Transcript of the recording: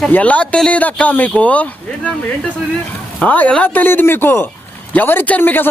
ఎలా తెలియదు అక్క మీకు? ఎలా తెలియదు మీకు? ఎవరిచ్చారు మీకు అసలు?